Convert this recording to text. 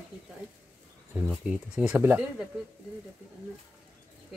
Kita eh. Hindi makita. Sige sa kabila. Dili dapit, ano.